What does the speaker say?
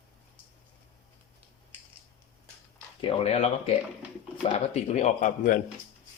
แกะออกแล้วเราก็แกะฝาพลาสติกตรงนี้ออกครับเพื่อน